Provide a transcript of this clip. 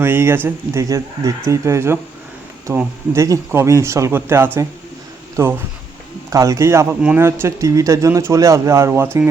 হয়েই গেছে, দেখতেই পেয়েছো। তো দেখি কবে ইনস্টল করতে আসে। তো কালকেই আবার মনে হচ্ছে টিভিটার জন্য চলে আসবে। আর ওয়াশিং।